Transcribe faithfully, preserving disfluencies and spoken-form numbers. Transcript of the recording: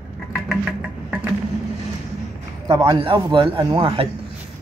طبعا الأفضل أن واحد.